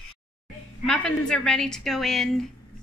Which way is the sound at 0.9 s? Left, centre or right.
Centre.